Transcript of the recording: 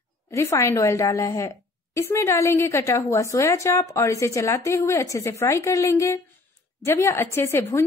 Refined oil डाला है। इसमें डालेंगे कटा हुआ सोया चाप और इसे चलाते हुए अच्छे से फ्राई कर लेंगे। जब यह अच्छे से भुन